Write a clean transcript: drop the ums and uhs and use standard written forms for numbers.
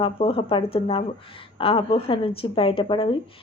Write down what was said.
అపోహ పడుతున్నావు. ఆ అపోహ నుంచి బయటపడి.